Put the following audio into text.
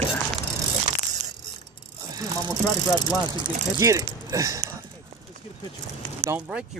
I'm gonna try to grab the line so you can get a picture. Get it. Let's get a picture. Don't break your.